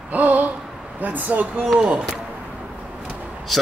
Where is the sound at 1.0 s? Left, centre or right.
Right.